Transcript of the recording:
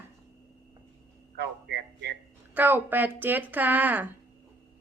987 987 ค่ะ